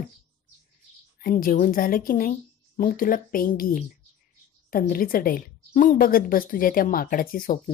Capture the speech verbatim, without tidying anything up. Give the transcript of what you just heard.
आणि जेवण झालं की नाही मग तुला पेंग येईल, तंद्री चढेल, मग बघत बस तुझ्या त्या माकडाची स्वप्न.